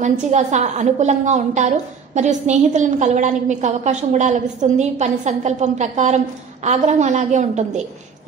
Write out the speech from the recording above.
మంచిగా అనుకూలంగా ఉంటారు. మరియు స్నేహితులను కలవడానికి మీకు అవకాశం కూడా లభిస్తుంది. పని సంకల్పం ప్రకారం ఆగ్రహం అలాగే ఉంటుంది.